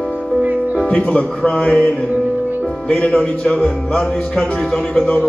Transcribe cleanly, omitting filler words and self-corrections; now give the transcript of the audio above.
People are crying and leaning on each other, and a lot of these countries don't even know the